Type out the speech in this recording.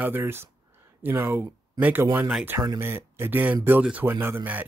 Others, you know, make a one-night tournament and then build it to another match.